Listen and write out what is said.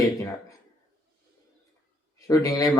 இயக்கினார். ஷூட்டிங்லேயும்.